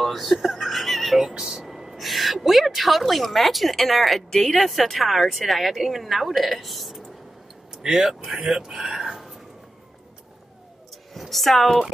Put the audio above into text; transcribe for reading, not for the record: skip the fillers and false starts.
Folks. We are totally matching in our Adidas attire today. I didn't even notice. Yep. So